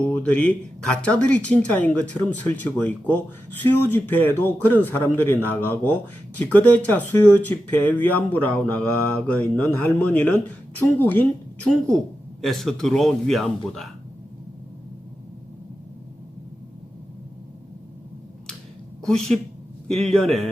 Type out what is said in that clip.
들이 가짜들이 진짜인 것처럼 설치고 있고 수요 집회에도 그런 사람들이 나가고 기껏해자 수요 집회에 위안부라고 나가고 있는 할머니는 중국에서 들어온 위안부다. 91년에.